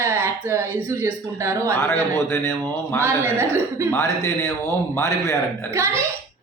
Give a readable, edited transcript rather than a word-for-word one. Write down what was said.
Receive చేసుకుంటారు. మారకపోతేనేమో మారలేదంటారు, మారితేనేమో మారిపోయారంటారు. కానీ.